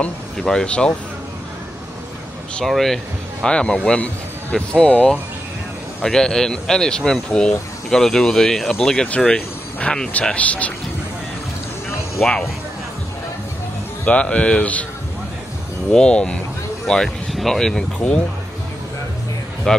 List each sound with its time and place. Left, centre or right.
0.4 s speech: centre
2.6 s speech: centre
3.4 s speech: centre
9.2 s speech: centre
12.2 s speech: centre
14.0 s speech: left
15.9 s speech: centre
19.7 s speech: centre